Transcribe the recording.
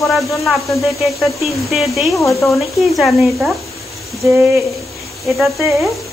করার জন্য আপনাদেরকে একটা টিপস দিয়ে দিই, হয়তো অনেকেই জানে এটা, যে এটাতে।